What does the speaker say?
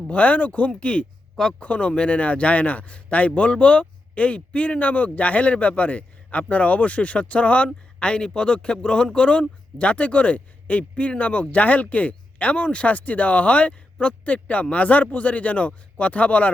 ভয়ানক হুমকি কখনো মেনে নেওয়া যায় না। তাই বলবো, এই পীর নামক জাহেলের ব্যাপারে আপনারা অবশ্যই সচ্ছল হন, আইনি পদক্ষেপ গ্রহণ করুন, যাতে করে এই পীর নামক জাহেলকে এমন শাস্তি দেওয়া হয়, প্রত্যেকটা মাজার পূজারি যেন কথা বলার।